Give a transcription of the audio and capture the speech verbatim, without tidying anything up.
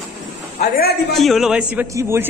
কি হলো ভাই শিবা, কি বলছিস?